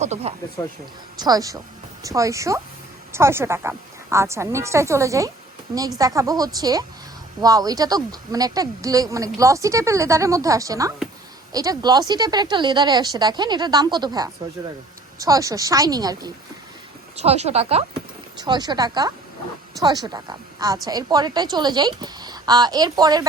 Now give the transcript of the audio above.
কত ভাই? 600। 600, 600, 600 টাকা। আচ্ছা, নেক্সটটাই চলে যাই। নেক্সট দেখাবো হচ্ছে, ওয়াও, এটা তো মানে একটা মানে গ্লসি টাইপের লেদারের মধ্যে আসছে না? এটা গ্লসি টাইপের একটা লেদারে আসছে, দেখেন। এটার দাম কত ভাইয়া? 600 টাকা। 600, শাইনিং আর কি। 600 টাকা, 600 টাকা, 600 টাকা। আচ্ছা, এর পরেরটাই চলে যাই। এর পরের।